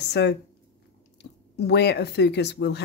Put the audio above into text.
So where a Fucus will